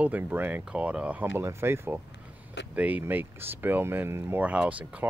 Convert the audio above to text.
Clothing brand called Humble and Faithful. They make Spelman, Morehouse, and Clark.